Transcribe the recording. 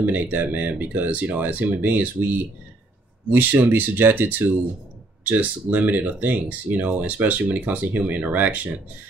Eliminate that, man, because, you know, as human beings, we shouldn't be subjected to just limited of things, you know, especially when it comes to human interaction.